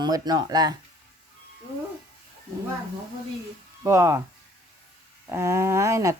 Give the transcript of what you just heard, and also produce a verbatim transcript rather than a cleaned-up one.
หมดเนาะล่ะ เออหมู่บ้านของพอดี บ่ อ้ายน่ะ